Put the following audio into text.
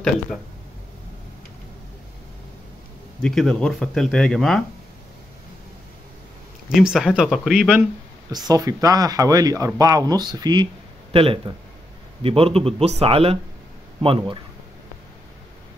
التالتة. دي كده الغرفة التالتة يا جماعة. دي مساحتها تقريبا الصافي بتاعها حوالي 4.5 في 3. دي برضو بتبص على منور.